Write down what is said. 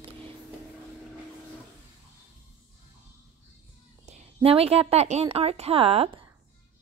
Now we got that in our cup.